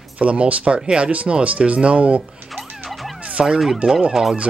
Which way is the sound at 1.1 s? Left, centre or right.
Right.